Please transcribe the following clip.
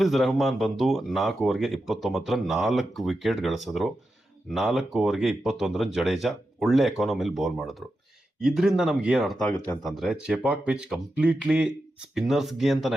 ರೆಹಮಾನ್ ಬಂದು 4 ಓವರ್ಗೆ 29 run, 4 wicket ಗಳಿಸಿದ್ರು. 4 ಓವರ್ಗೆ 21 run Jadeja ಒಳ್ಳೆ ಎಕಾನಮಿಲಿ bowl ಮಾಡಿದ್ರು. ಇದರಿಂದ ನಮ್ಗೆ ಏನು ಅರ್ಥ ಆಗುತ್ತೆ ಅಂತಂದ್ರೆ, ಚೆಪಾಕ್ ಪಿಚ್ ಕಂಪ್ಲೀಟ್ಲಿ ಸ್ಪಿನ್ನರ್ಸ್ಗೆ ಅಂತಾನೆ.